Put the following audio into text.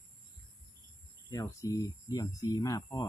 แถว 4 เรียง 4 มาพอ